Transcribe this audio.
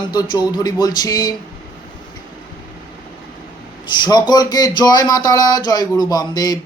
চৌধুরী বলছি। সকলকে জয় মা তারা, জয় গুরু বামদেব।